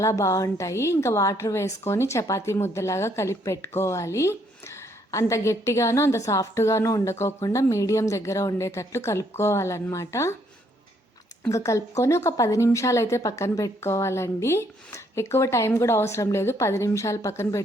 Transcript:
బాగుంటాయి. ఇంకా వాటర్ వేసుకొని చపాతీ ముద్దలాగా కలిపి పెట్టుకోవాలి. అంత గట్టిగాను అంత సాఫ్ట్గాను ఉండకోకుండా మీడియం దగ్గర ఉండేటట్లు కలుపుకోవాలన్నమాట. ఇంకా కలుపుకొని ఒక 10 నిమిషాలు అయితే పక్కన పెట్టుకోవాలండి. ఎక్కువ టైం కూడా అవసరం లేదు, 10 నిమిషాలు పక్కన.